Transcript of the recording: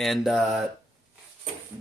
And